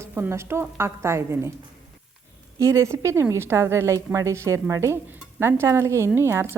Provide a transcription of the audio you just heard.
ಸ್ಪೂನ್ನಷ್ಟು ಹಾಕ್ತಾಯಿದ್ದೀನಿ. ಈ ರೆಸಿಪಿ ನಿಮ್ಗೆ ಇಷ್ಟ ಆದರೆ ಲೈಕ್ ಮಾಡಿ, ಶೇರ್ ಮಾಡಿ. ನನ್ನ ಚಾನಲ್ಗೆ ಇನ್ನೂ ಯಾರು